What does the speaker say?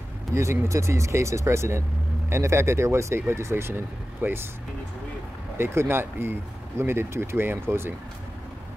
Using the Tootsie's case as precedent and the fact that there was state legislation in place, they could not be limited to a 2 a.m. closing.